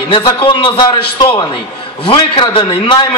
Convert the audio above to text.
Незаконно заарештований, викрадений найманцем.